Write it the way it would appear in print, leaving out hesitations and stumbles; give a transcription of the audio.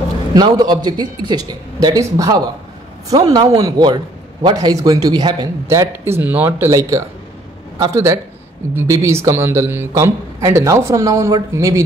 Now the object is existing, that is bhava. From now onward, what is going to be happen, that is not like after that baby is come on the come, and now from now onward maybe.